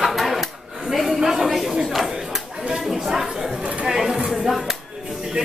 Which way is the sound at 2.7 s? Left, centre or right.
Centre.